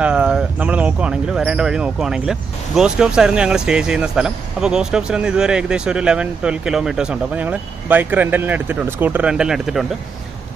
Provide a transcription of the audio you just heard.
നമ്മൾ നോക്കുവാണെങ്കിൽ, വരേണ്ട വഴി നോക്കുവാണെങ്കിൽ ഗോസ്റ്റോപ്സ് ആയിരുന്നു ഞങ്ങൾ സ്റ്റേ ചെയ്യുന്ന സ്ഥലം. അപ്പോൾ ഗോസ്റ്റോപ്സിൽ നിന്ന് ഇതുവരെ ഏകദേശം ഒരു 11-12 കിലോമീറ്റേഴ്സ് ഉണ്ട്. അപ്പോൾ ഞങ്ങൾ ബൈക്ക് റെന്റലിന് എടുത്തിട്ടുണ്ട്, സ്കൂട്ടർ റെന്റലിന് എടുത്തിട്ടുണ്ട്.